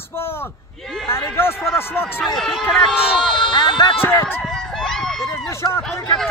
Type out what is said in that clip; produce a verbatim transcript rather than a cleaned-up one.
Ball. And he goes for the slog sweep. He connects. And that's it. It is Nishat Cricket.